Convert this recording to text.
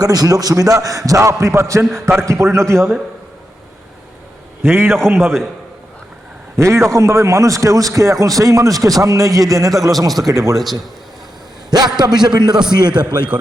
সুযোগ সুবিধা যা আপনি পাচ্ছেন তার কি পরিণতি হবে? এই রকমভাবে মানুষকে উস্কে এখন সেই মানুষকে সামনে গিয়ে দিয়ে নেতাগুলো সমস্ত কেটে পড়েছে। একটা বিজেপির নেতা সিএতে অ্যাপ্লাই করে।